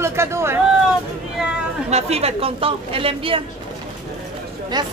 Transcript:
Le cadeau, hein. Oh, bien. Ma fille va être contente, elle aime bien. Merci.